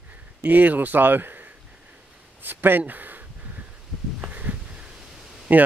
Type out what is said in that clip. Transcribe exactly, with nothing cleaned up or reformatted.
years or so spent, you know,